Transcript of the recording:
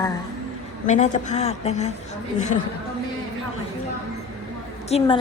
ไม่น่าจะพลาดนะคะ กินมา